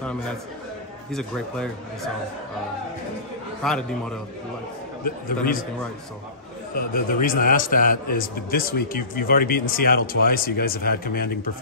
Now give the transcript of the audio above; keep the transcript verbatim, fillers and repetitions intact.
Time, and that's he's a great player, and so uh, proud of Demo though. Like, the, the reason, right. So uh, the, the reason I asked that is this week you've, you've already beaten Seattle twice. You guys have had commanding performances.